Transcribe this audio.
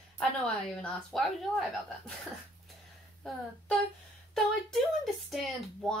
I know I even asked, why would you lie about that? Though I do understand why.